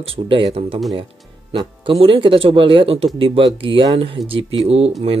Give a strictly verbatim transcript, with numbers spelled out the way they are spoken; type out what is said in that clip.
Sudah ya teman-teman ya. Nah, kemudian kita coba lihat untuk di bagian G P U.